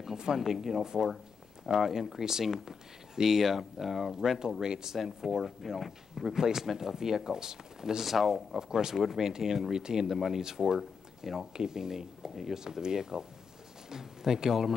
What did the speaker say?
Funding, for increasing the rental rates then for, replacement of vehicles. And this is how, of course, we would maintain and retain the monies for, keeping the use of the vehicle. Thank you, Alderman.